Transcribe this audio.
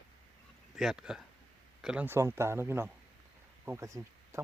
แดดก็กำลังส่องตาเนาะพี่น้อง ผมก็สิทำ